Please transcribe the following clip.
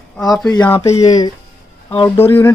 आप यहाँ पे ये आउटडोर यूनिट।